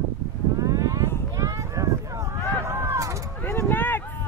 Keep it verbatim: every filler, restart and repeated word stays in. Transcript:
Get it, Max!